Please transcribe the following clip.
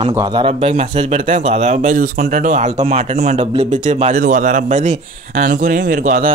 మన గోదావరి అబ్బాయికి మెసేజ్ పెడితే గోదావరి అబ్బాయి చూసుకుంటాడు, వాళ్ళతో మాట్లాడి మన డబ్బులు ఇప్పించే బాధ్యత గోదావరి అబ్బాయిది అని అనుకుని మీరు గోదావరి.